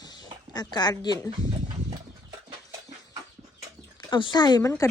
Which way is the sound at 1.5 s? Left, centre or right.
Centre.